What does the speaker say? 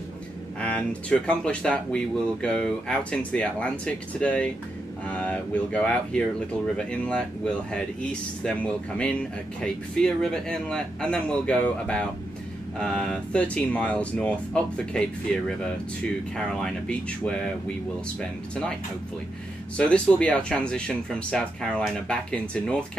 And to accomplish that, we will go out into the Atlantic today. We'll go out here at Little River Inlet, we'll head east, then we'll come in at Cape Fear River Inlet, and then we'll go about 13 miles north up the Cape Fear River to Carolina Beach, where we will spend tonight, hopefully. So this will be our transition from South Carolina back into North